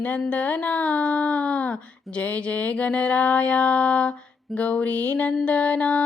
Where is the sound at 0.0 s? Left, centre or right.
Left.